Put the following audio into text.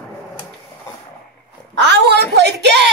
I want to play the game!